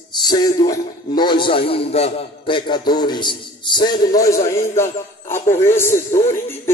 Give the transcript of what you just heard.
Sendo nós ainda pecadores, sendo nós ainda aborrecedores de